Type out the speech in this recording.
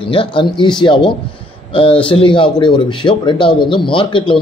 And ஈஸியாகவும் selling ஆகக்கூடிய ஒரு விஷயம். ரெண்டாவது வந்து மார்க்கெட்டில்.